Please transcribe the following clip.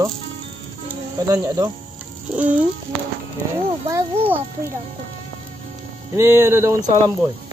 Kau nanya dong. Okey. Oh, baru apa dah aku? Ini ada daun salam, boy.